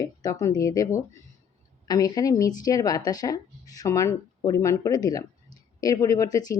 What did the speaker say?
তখন দিয়ে দেব। আমি এখানে মিছরি আর বাতাসা সমান পরিমাণ করে দিলাম। এর পরিবর্তে চিনি।